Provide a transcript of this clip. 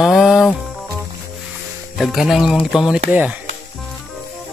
Wow. Daghan ang imong gipamunit daya.